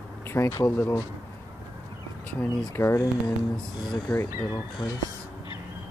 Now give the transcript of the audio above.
Tranquil little Chinese garden, and this is a great little place.